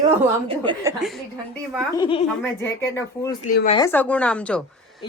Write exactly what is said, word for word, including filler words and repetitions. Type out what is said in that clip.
આમ જો, આટલી ઠંડીમાં અમે જેકેટ ને ફૂલ સ્લીવમાં હે સગુણ, આમ જો.